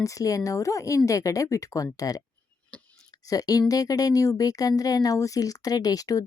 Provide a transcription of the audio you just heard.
ಅನ್ಸ್ಲಿ ಅನ್ನೋರು ಹಿಂದೆಗಡೆ ಬಿಟ್ಕೊತಾರೆ. ಸೊ ಹಿಂದೆಗಡೆ ನೀವು ಬೇಕಂದರೆ ನಾವು ಸಿಲ್ಕ್ ಥ್ರೆಡ್ ಎಷ್ಟು.